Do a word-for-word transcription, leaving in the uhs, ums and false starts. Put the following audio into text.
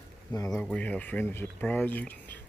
Now that we have finished the project,